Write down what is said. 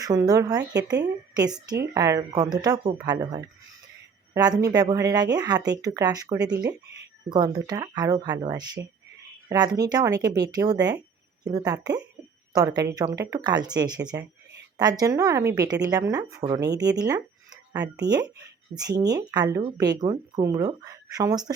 সুন্দর হয় খেতে, টেস্টি, আর গন্ধটাও খুব ভালো হয়। রাঁধুনি ব্যবহারের আগে হাতে একটু ক্রাশ করে দিলে গন্ধটা আরও ভালো আসে। রাঁধুনিটা অনেকে বেটেও দেয়, কিন্তু তাতে তরকারির রঙটা একটু কালচে এসে যায়। তার জন্য আর আমি বেটে দিলাম না, ফোড়নেই দিয়ে দিলাম। আর দিয়ে ঝিঙে, আলু, বেগুন, কুমড়ো সমস্ত।